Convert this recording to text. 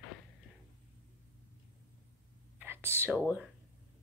That's so.